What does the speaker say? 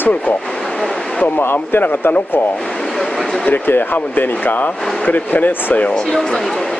털고 또 뭐 아무 때나 갖다 놓고 이렇게 하면 되니까 그래 편했어요. 실용성이 좋네요.